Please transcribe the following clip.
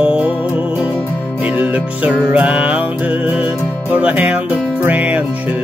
He looks around him for the hand of friendship.